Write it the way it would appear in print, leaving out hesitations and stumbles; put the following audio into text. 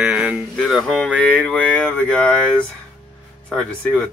And did a homemade way of the guys. It's hard to see with